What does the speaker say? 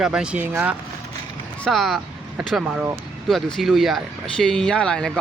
ကပိုင်ရှင်ကစအထွက်မှာတော့သူကသူစီးလို့ရတယ်အရှိန်ရလာရင်လည်း။